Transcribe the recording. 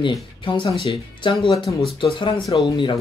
평상시 짱구 같은 모습도 사랑스러움이라고.